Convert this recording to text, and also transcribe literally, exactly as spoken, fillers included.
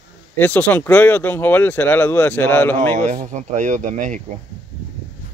Estos son criollos, don Joel, será la duda, será de los no, no, amigos. Esos son traídos de México.